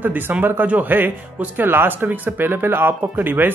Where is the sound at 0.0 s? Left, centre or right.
Right.